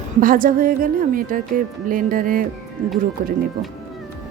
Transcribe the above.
ভাজা হয়ে গেলে আমি এটাকে ব্লেন্ডারে গুঁড়ো করে নেব।